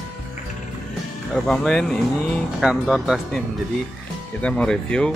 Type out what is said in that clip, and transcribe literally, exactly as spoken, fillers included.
Halo Pamlin, ini kantor Tasnim. Jadi kita mau review.